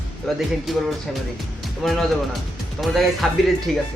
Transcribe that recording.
এবার দেখেন কি বলবো সেমারি, তোমার নেওয়া যাবো না, তোমার জায়গায় সাব্বিরের ঠিক আছে।